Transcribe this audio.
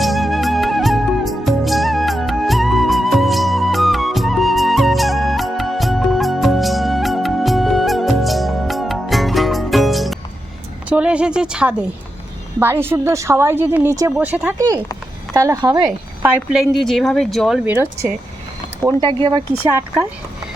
চলে এসেছি ছাদে। বাড়ি শুদ্ধ সবাই যদি নিচে বসে থাকে তাহলে হবে? পাইপলাইন দিয়ে যেভাবে জল বেরোচ্ছে, কোনটা গিয়ে আবার কিসে আটকায়।